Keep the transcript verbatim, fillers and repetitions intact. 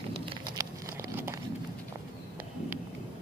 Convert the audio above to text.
(no speech)